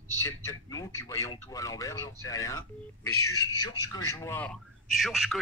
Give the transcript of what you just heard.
C'est peut-être nous qui voyons tout à l'envers, j'en sais rien. Mais sur ce que je vois, sur ce que